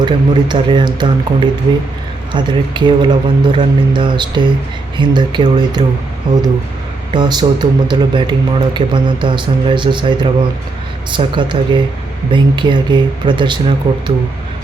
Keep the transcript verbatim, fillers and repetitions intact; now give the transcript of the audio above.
ಅವರೇ ಮುರಿತಾರೆ ಅಂತ ಅಂದ್ಕೊಂಡಿದ್ವಿ, ಆದರೆ ಕೇವಲ ಒಂದು ರನ್ನಿಂದ ಅಷ್ಟೇ ಹಿಂದಕ್ಕೆ ಉಳಿದರು. ಹೌದು, ಟಾಸ್ ಸೋತು ಮೊದಲು ಬ್ಯಾಟಿಂಗ್ ಮಾಡೋಕ್ಕೆ ಬಂದಂತಹ ಸನ್ರೈಸರ್ಸ್ ಹೈದರಾಬಾದ್ ಸಖತ್ತಾಗಿ ಬೆಂಕಿಯಾಗಿ ಪ್ರದರ್ಶನ ಕೊಡ್ತು.